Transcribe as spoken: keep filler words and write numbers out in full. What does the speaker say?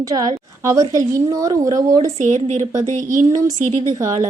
என்றால் அவர்கள் இன்னொரு உறவோடு சேர்ந்திருப்பது இன்னும் சிறிது காலம்.